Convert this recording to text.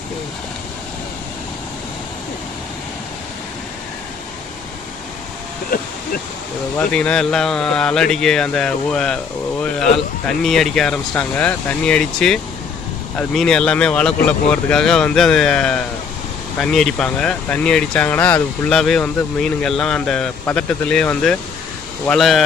இப்போ பார்த்தீங்கன்னா எல்லாம் அலடிக்கு அந்த தண்ணி அடிக்க ஆரம்பிச்சிட்டாங்க. தண்ணி அடித்து அது மீன் எல்லாமே வலைக்குள்ளே போகிறதுக்காக வந்து அது தண்ணி அடிப்பாங்க. தண்ணி அடித்தாங்கன்னா அது ஃபுல்லாகவே வந்து மீனுங்க எல்லாம் அந்த பதட்டத்துலேயே வந்து வலை.